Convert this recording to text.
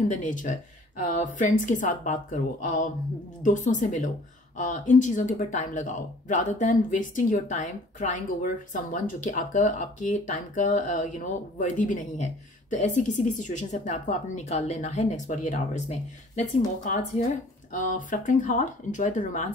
In the nature, friends के साथ बात करो, दोस्तों से मिलो, इन चीज़ों के ऊपर टाइम लगाओ rather than wasting your time crying over someone जो कि आपका आपके टाइम का वर्दी भी नहीं है। तो ऐसी किसी भी सिचुएशन से अपने आप को आपने निकाल लेना है नेक्स्ट 48 आवर्स में। Let's see more cards here. Fluttering heart, enjoy the romance.